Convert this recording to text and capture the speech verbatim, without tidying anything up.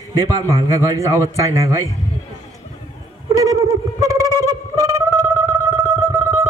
नेपालमा हल्का गरिन्छ, अब चाइनाको है।